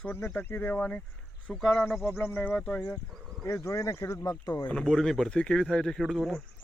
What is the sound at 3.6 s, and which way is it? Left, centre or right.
Speech, left.